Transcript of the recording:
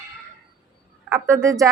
আপনাদের।